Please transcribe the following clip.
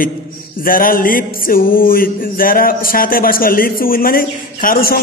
যারা lives with, যারা সাথে বাস করে, লিভস উইথ মানে কারোর।